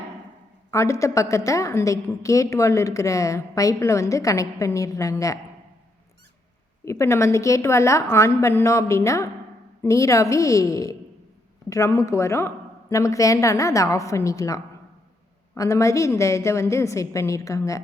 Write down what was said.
அடுத்த பக்கத்தை அந்த கேட் வால் இருக்கிற பைப்பில் வந்து கனெக்ட் பண்ணிடுறாங்க. இப்போ நம்ம அந்த கேட் வாலை ஆன் பண்ணோம் அப்படின்னா நீராவி ட்ரம்முக்கு வரும். நமக்கு வேண்டான்னா அதை ஆஃப் பண்ணிக்கலாம். அந்த மாதிரி இந்த இதை வந்து செட் பண்ணியிருக்காங்க.